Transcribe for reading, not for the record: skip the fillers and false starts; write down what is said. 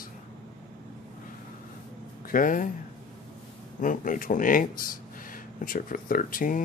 Okay. Nope, no 28s. Let me check for 13.